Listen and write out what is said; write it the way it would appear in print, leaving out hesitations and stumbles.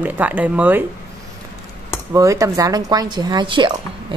Điện thoại đời mới với tầm giá loanh quanh chỉ 2 triệu.